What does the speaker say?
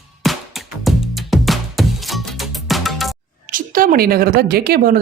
ಚಿಂತಾಮಣಿ ನಗರದ ಜೆಕೆ ಭವನದಲ್ಲಿ.